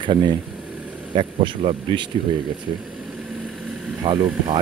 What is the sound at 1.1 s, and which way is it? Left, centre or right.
Speech, right.